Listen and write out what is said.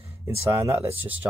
In saying that, let's just jump.